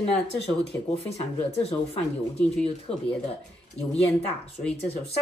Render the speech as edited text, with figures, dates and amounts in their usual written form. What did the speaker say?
那这时候铁锅非常热，这时候放油进去又特别的油烟大，所以这时候稍。